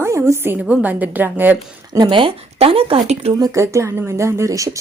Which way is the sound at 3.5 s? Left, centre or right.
Right.